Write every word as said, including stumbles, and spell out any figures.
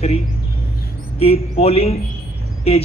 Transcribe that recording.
करी कि पोलिंग।